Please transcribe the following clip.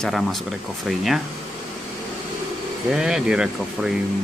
Cara masuk recovery-nya. Oke, di recovery.